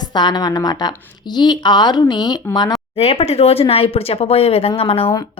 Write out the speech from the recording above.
స్థానం అన్నమాట. ఈ 6ని మనం రేపటి రోజున ఇప్పుడు చెప్పబోయే విధంగా మనం